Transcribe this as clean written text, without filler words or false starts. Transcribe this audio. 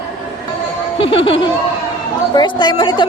First time mo nito.